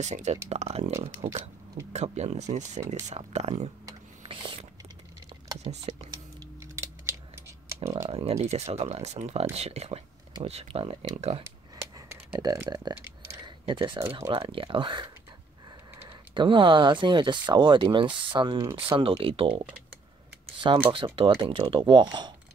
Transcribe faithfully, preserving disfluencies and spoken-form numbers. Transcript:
成隻蛋咁，好吸好吸引先，成隻烚蛋咁。先食。咁啊，點解呢隻手咁難伸翻出嚟？喂，會出翻嚟應該。係得得得，一隻手都好難搞。咁啊，先佢隻手係點樣伸？伸到幾多？三百十度一定做到。哇！